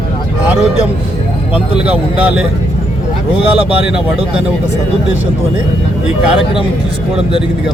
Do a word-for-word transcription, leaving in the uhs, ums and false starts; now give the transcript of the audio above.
ఆరోగ్యం వంతులుగా ఉండాలి, రోగాల బారిన పడొద్దనే ఒక సదుద్దేశంతోనే ఈ కార్యక్రమం తీసుకోవడం జరిగింది.